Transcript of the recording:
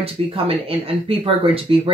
To be coming in and people are going to be